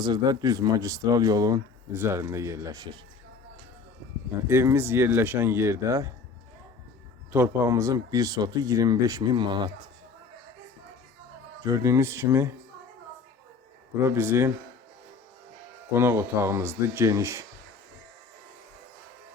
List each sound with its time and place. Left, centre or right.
0.0 s speech: centre
4.4 s speech: centre
7.3 s speech: centre
11.6 s speech: centre
14.0 s speech: centre
15.9 s speech: centre